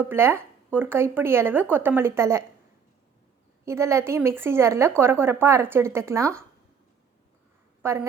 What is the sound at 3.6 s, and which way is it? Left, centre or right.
Speech, centre.